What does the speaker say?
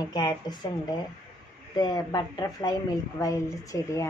കാറ്റസ് ഉണ്ട്. ഇത് butterfly milk wild ചെടിയാണ്.